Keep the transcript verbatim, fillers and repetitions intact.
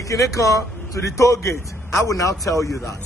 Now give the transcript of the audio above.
Kinní kan to the toll gate. I will now tell you that.